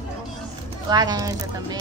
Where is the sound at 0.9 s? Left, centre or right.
Centre.